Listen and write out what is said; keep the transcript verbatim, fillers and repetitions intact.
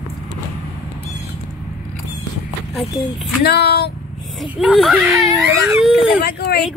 I can see. No. Because if I go right